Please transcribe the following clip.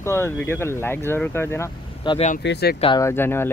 को वीडियो को लाइक ज़रूर कर देना। तो अभी हम फिर से कारवार जाने वाले।